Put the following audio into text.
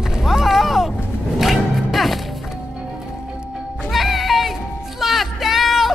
Whoa! Wait! Sloth down!